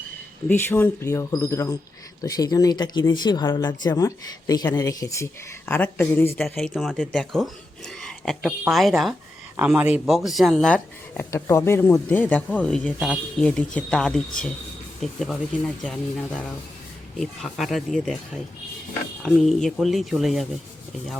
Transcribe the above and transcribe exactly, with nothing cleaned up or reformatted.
ভীষণ প্রিয় হলুদ রং, তো সেই জন্য এটা কিনেছি, ভালো লাগছে আমার, তো এখানে রেখেছি। আর একটা জিনিস দেখাই তোমাদের, দেখো একটা পায়রা আমার এই বক্স জানলার একটা টবের মধ্যে, দেখো ওই যে তা ইয়ে দিচ্ছে, তা দিচ্ছে, দেখতে পাবে কি না জানি না, দাঁড়াও এই ফাঁকাটা দিয়ে দেখাই, আমি ইয়ে করলেই চলে যাবে। এই।